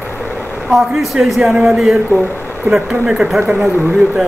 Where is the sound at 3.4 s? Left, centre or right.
Right.